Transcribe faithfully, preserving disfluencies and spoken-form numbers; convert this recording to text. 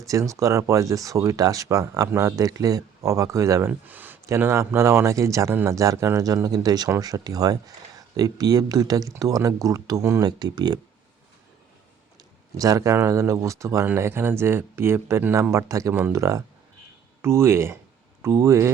Change করার পর যে ছবিটা আসবা, আপনারা দেখলে অবাক হয়ে যাবেন, কেননা আপনারা অনেকেই জানেন না, যার কারণের জন্য কিন্তু এই সমস্যাটি হয়। তো এই পিএফ দুইটা কিন্তু অনেক গুরুত্বপূর্ণ একটি পিএফ, যার কারণের জন্য বুঝতে পারেন না। এখানে যে পিএফ এর নাম্বার থাকে বন্ধুরা, টু এ টু এ।